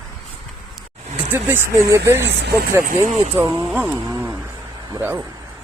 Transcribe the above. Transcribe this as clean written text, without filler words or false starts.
Gdybyśmy nie byli spokrewnieni, to mrał.